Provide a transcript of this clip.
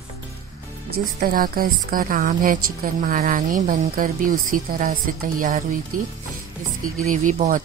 जिस तरह का इसका नाम है चिकन महारानी, बनकर भी उसी तरह से तैयार हुई थी। इसकी ग्रेवी बहुत।